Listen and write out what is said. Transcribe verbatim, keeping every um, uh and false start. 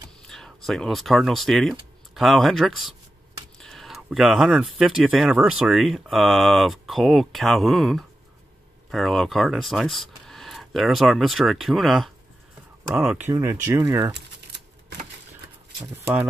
Saint Louis Cardinals Stadium. Kyle Hendricks. We got a hundred fiftieth anniversary of Cole Calhoun. Parallel card. That's nice. There's our Mister Acuna, Ronald Acuna Junior I can find